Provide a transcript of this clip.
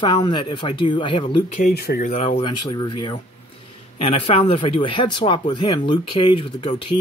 Found that if I have a Luke Cage figure that I will eventually review, and I found that if I do a head swap with him, Luke Cage with the goatee.